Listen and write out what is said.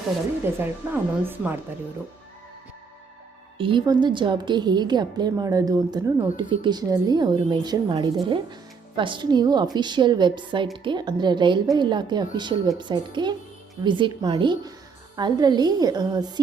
ರಲ್ಲಿ ರಿಸಲ್ಟ್ನ ಅನೌನ್ಸ್ ಮಾಡ್ತಾರೆ ಇವರು. ಈ ಒಂದು ಜಾಬ್ಗೆ ಹೇಗೆ ಅಪ್ಲೈ ಮಾಡೋದು ಅಂತಲೂ ನೋಟಿಫಿಕೇಷನಲ್ಲಿ ಅವರು ಮೆನ್ಷನ್ ಮಾಡಿದ್ದಾರೆ. ಫಸ್ಟ್ ನೀವು ಅಫಿಷಿಯಲ್ ವೆಬ್ಸೈಟ್ಗೆ, ಅಂದರೆ ರೈಲ್ವೆ ಇಲಾಖೆ ಅಫಿಷಿಯಲ್ ವೆಬ್ಸೈಟ್ಗೆ ವಿಸಿಟ್ ಮಾಡಿ. ಅದರಲ್ಲಿ.